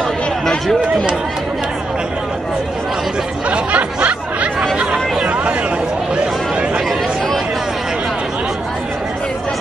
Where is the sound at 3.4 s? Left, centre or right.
Right.